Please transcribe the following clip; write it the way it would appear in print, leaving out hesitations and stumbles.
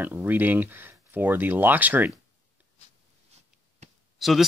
Reading for the lock screen. So this